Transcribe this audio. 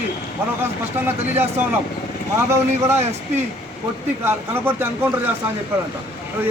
మరొక స్పష్టంగా తెలియజేస్తా ఉన్నాం. మాధవ్ని కూడా ఎస్పీ కొట్టి కనపడితే ఎన్కౌంటర్ చేస్తా అని చెప్పాడంట.